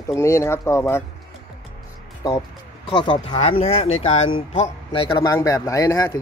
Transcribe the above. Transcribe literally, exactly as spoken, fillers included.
ตรงนี้นะครับก็มา ตอบข้อสอบถามนะฮะในการเพาะในกระมังแบบไหนนะฮะถึง